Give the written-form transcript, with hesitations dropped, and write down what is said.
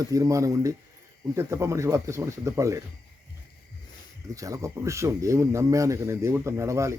తీర్మానం ఉంటే తప్ప మనిషి బాప్తిస్మానికి సిద్ధపడలేడు. అది చాలా గొప్ప విషయం. దేవుని నమ్మాను, ఇక నేను దేవునితో నడవాలి.